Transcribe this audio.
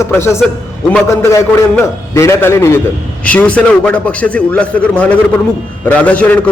प्रशासक उमाकांत गायकवाड यांना देण्यात आले निवेदन. शिवसेना उबाठा पक्षाचे उल्हासनगर महानगर प्रमुख राधाचरण.